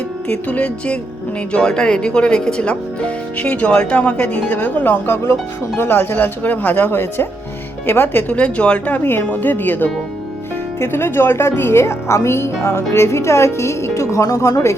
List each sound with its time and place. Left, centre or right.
0.3 s speech: left
8.4 s speech: left
9.0 s speech: left